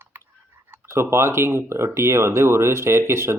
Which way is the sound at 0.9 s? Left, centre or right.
Right.